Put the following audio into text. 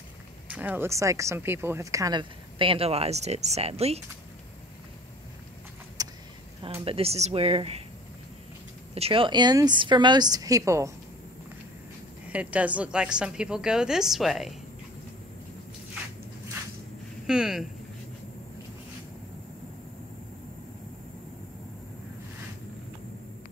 Well, it looks like some people have kind of vandalized it, sadly. But this is where the trail ends for most people. It does look like some people go this way.